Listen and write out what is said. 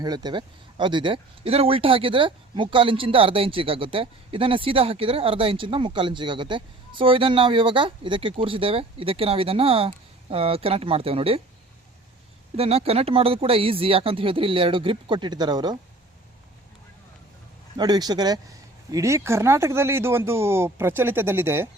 ಹೇಳುತ್ತೇವೆ, ಅದು ಇದೆ. ಇದನ್ನು ಉಲ್ಟಾ ಹಾಕಿದರೆ 3/4 ಇಂಚಿಂದ ಅರ್ಧ ಇಂಚಿಗಾಗುತ್ತೆ. ಇದನ್ನು ಸೀದಾ ಹಾಕಿದರೆ ಅರ್ಧ ಇಂಚಿಂದ 3/4 ಇಂಚಿಗಾಗುತ್ತೆ. ಸೊ ಇದನ್ನು ನಾವು ಇವಾಗ ಇದಕ್ಕೆ ಕೂರಿಸಿದ್ದೇವೆ. ಇದಕ್ಕೆ ನಾವು ಇದನ್ನು ಕನೆಕ್ಟ್ ಮಾಡ್ತೇವೆ ನೋಡಿ. ಇದನ್ನು ಕನೆಕ್ಟ್ ಮಾಡೋದು ಕೂಡ ಈಸಿ. ಯಾಕಂತ ಹೇಳಿದ್ರೆ ಇಲ್ಲಿ ಎರಡು ಗ್ರಿಪ್ ಕೊಟ್ಟಿರ್ತಾರೆ ಅವರು. ನೋಡಿ ವೀಕ್ಷಕರೇ, ಇಡೀ ಕರ್ನಾಟಕದಲ್ಲಿ ಇದು ಒಂದು ಪ್ರಚಲಿತದಲ್ಲಿದೆ.